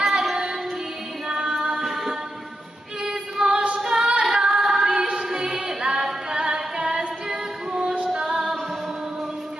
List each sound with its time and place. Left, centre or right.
0.0 s female singing: centre
1.8 s music: centre
3.0 s music: right
3.8 s female singing: centre
5.3 s music: centre